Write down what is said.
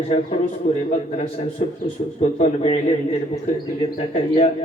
খরচ করে মাদ্রাসার ছোট্ট ছোট্ট তলবে ইলমদের মুখের দিকে তাকাইয়া।